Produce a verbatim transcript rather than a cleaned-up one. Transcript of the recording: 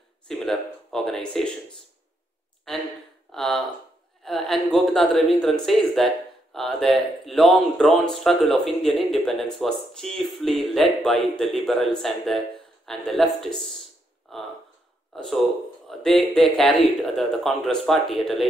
Similar organizations. And, uh, and Gopinath Ravindran says that uh, the long drawn struggle of Indian independence was chiefly led by the liberals and the, and the leftists. Uh, so they, they carried the, the Congress party at a later